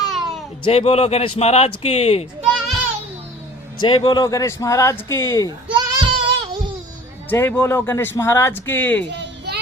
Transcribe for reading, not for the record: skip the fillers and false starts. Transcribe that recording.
జై బోలో గణేష్ మహారాజ్ కి జై. బోలో గణేష్ మహారాజ్ కి జై. బోలో గణేష్ మహారాజ్ కి.